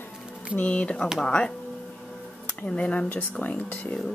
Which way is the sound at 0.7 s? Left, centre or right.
Left.